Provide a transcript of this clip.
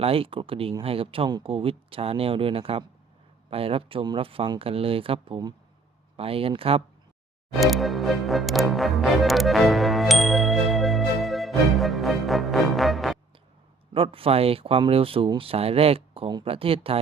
ไลค์กดกระดิ่งให้กับช่องโกวิท Channel ด้วยนะครับ ไปรับชมรับฟังกันเลยครับผม ไปกันครับ รถไฟความเร็วสูงสายแรกของประเทศไทย